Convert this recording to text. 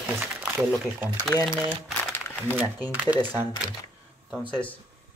Qué es lo que contiene. Mira, qué interesante. Entonces,